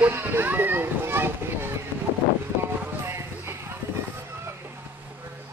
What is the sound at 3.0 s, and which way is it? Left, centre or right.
Music, right.